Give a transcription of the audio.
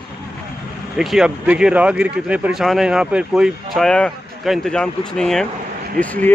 देखिए, अब देखिए राहगीर कितने परेशान हैं, यहाँ पर कोई छाया का इंतजाम कुछ नहीं है, इसलिए।